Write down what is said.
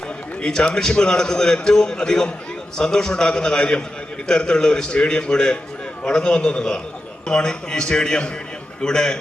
ഈ ചാമ്പ്യൻഷിപ്പ് നടക്കുന്നതിൽ ഏറ്റവും അധികം സന്തോഷമുണ്ടാക്കുന്ന കാര്യം ഇത്തരത്തിലുള്ള ഒരു സ്റ്റേഡിയം ഇവിടെ വളർന്നു വന്നു എന്നുള്ളതാണ്. ഈ സ്റ്റേഡിയം ഇവിടെ.